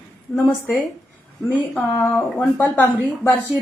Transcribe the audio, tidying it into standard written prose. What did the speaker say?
नमस्ते, मी वनपाल पांगरी, बार्शी.